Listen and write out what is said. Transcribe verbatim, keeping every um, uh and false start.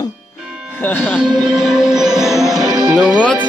Ну вот.